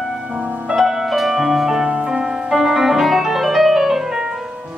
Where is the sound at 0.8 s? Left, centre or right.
Centre.